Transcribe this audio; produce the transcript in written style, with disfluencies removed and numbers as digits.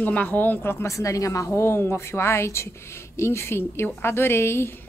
Marrom, coloca uma sandalinha marrom, off-white, enfim, eu adorei.